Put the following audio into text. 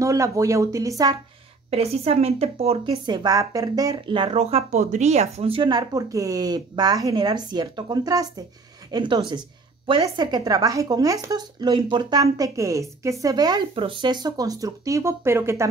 No la voy a utilizar precisamente porque se va a perder. La roja podría funcionar porque va a generar cierto contraste. Entonces, puede ser que trabaje con estos. Lo importante que es que se vea el proceso constructivo, pero que también